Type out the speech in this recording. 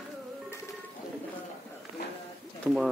ತುಂಬ.